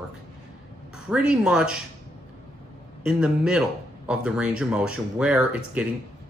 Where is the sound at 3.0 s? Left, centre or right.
Centre.